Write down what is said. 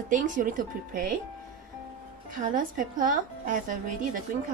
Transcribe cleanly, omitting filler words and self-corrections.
Things you need to prepare: colors paper, I have already the green.